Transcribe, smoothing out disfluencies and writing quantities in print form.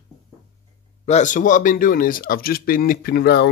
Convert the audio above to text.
Right, so what I've been doing is I've just been nipping around.